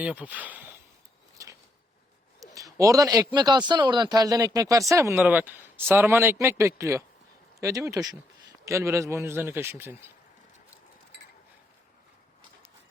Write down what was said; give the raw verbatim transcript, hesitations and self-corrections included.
Yapıp. Oradan ekmek alsana, oradan telden ekmek versene bunlara bak. Sarman ekmek bekliyor. Ya değil mi Toşunum? Gel biraz boynuzlarını kaşıyım senin.